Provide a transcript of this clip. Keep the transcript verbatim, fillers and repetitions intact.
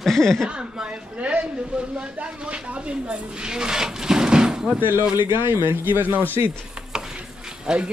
My friend, madam, what happened, my friend? What a lovely guy, man. He give us now seat. I.